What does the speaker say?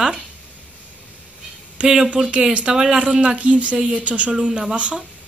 Pero porque estaba en la ronda 15 y he hecho solo una baja.